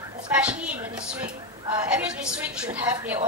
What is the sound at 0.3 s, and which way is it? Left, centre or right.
Speech, centre.